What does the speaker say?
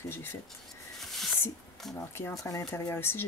Que j'ai fait ici, alors qui entre à l'intérieur ici. J'ai